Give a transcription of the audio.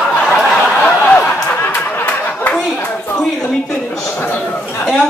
Wait, wait, let me finish.